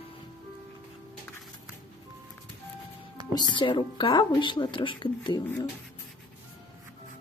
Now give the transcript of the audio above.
Ось ця рука вийшла трошки дивно.